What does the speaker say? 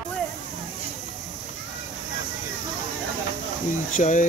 ये चाय।